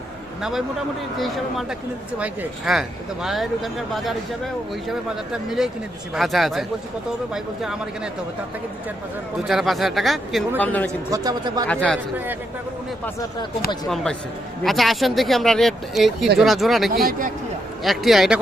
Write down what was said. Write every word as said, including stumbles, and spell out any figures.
না ভাই, মোটামুটি যে হিসাবে মালটা কিনে দিচ্ছে ভাইকে, হ্যাঁ। তো ভাইয়ের ওখানকার বাজার হিসাবে ওই হিসাবে বাজারটা মিলেই কিনে দিচ্ছি ভাই। আচ্ছা, আচ্ছা। ভাই বলছি কত হবে, ভাই বলছে আমার এখানে এত হবে, তার থেকে দু চার পাঁচ হাজার কমে দু চার পাঁচ হাজার টাকা কিন- কম দামে কিনছে। খরচা বাচ্চা বাদ দিয়ে আচ্ছা, আচ্ছা। একটা- এক একটা করে উনি পাঁচ হাজার টাকা কম পাইছে। কম পাইছে। আচ্ছা, আসেন দেখি আমরা রেট। এই কি জোড়া জোড়া নাকি? না, এটা একটি। একটি এটা।